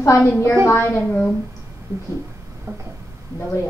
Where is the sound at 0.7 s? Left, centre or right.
Left.